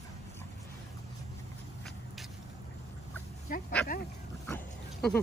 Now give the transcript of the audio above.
Jack, bye back.